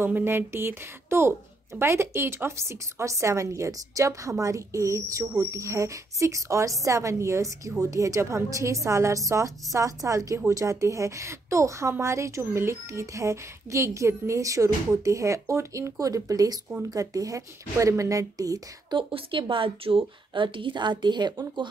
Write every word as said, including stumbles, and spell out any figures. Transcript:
Permanent teeth. तो by the age of six or seven years, जब हमारी as जो होती है सिक्स और सेवन इयर्स की होती है, जब हम छः साल और सात सात साल के हो जाते हैं, तो हमारे जो मिल्क टीथ है ये गिरने शुरू होते हैं और इनको रिप्लेस कौन करते हैं? Permanent teeth. तो उसके बाद जो टीथ आते हैं उनको।